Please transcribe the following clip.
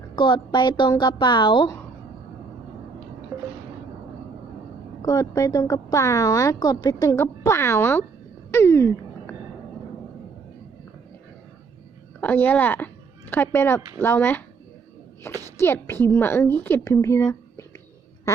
กดไปตรงกระเป๋า กดไปตรงกระเป๋าอะกดไปตรงกระเป๋าอะ เอาเงี้ยแหละ ใครเป็นแบบเราไหม ขี้เกียจพิมพ์อ่ะเออขี้เกียจพิมพ์พี่นะ